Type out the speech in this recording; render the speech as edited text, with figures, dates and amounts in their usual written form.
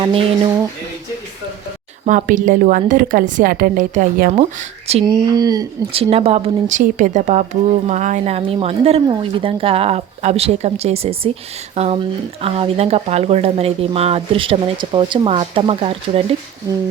నేను, మా పిల్లలు అందరూ కలిసి అటెండ్ అయితే అయ్యాము. చిన్న బాబు నుంచి పెద్ద బాబు, మా ఆయన, మేము అందరము ఈ విధంగా అభిషేకం చేసేసి ఆ విధంగా పాల్గొనడం అనేది మా అదృష్టం అనే చెప్పవచ్చు. మా అత్తమ్మ గారు చూడండి.